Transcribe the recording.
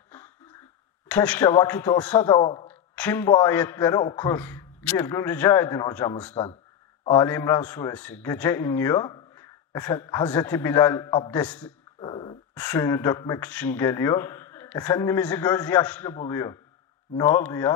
Keşke vakit olsa da o kim bu ayetleri okur. Bir gün rica edin hocamızdan. Ali İmran suresi gece iniyor. Hazreti Bilal abdest suyunu dökmek için geliyor. Efendimiz'i gözyaşlı buluyor. Ne oldu ya?